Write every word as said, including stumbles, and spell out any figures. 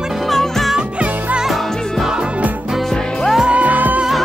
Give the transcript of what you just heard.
Twenty-four hour payback too. Well,